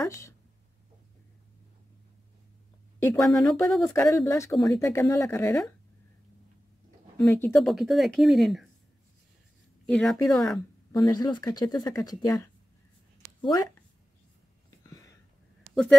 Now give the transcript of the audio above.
Y cuando no puedo buscar el blush, como ahorita que ando a la carrera, me quito poquito de aquí, miren. Y rápido a ponerse los cachetes a cachetear. What? Ustedes.